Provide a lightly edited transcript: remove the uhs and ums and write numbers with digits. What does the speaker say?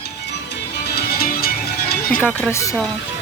Яка краса.